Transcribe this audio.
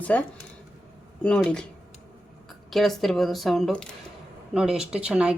ನೋಡಿ, ಕೇಳಿಸ್ತಿರ್ಬೋದು ಸೌಂಡು. ನೋಡಿ ಎಷ್ಟು ಚೆನ್ನಾಗಿ.